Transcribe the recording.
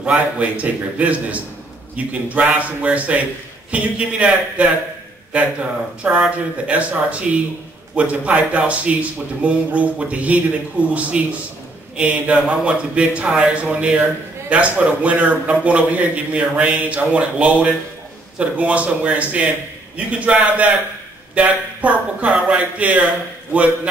Right way, take care of business. You can drive somewhere and say, can you give me that Charger, the SRT, with the piped out seats, with the moon roof, with the heated and cooled seats, and I want the big tires on there. That's for the winter. But I'm going over here and give me a range. I want it loaded. Instead of going somewhere and saying, you can drive that purple car right there with